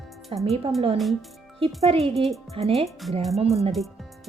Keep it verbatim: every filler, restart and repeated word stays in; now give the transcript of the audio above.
సమీపంలోని హిప్పరిగి అనే గ్రామం ఉన్నది.